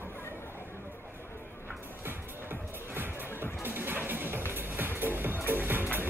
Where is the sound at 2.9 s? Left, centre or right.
Right.